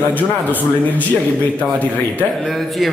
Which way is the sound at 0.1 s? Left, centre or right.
Left.